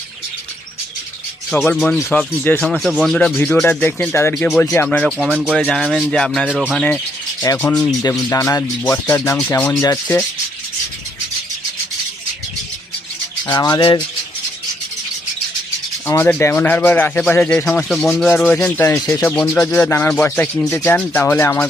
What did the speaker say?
সকল বন্ধু, সব যে সমস্ত বন্ধুরা ভিডিওটা দেখছেন তাদেরকে বলছি, আপনারা কমেন্ট করে জানাবেন যে আপনাদের ওখানে এখন দানার বস্তার দাম কেমন যাচ্ছে। আর আমাদের ডায়মন্ড হারবারের আশেপাশে যে সমস্ত বন্ধুরা রয়েছেন, তাই সেই সব বন্ধুরা যদি দানার বস্তা কিনতে চান তাহলে আমার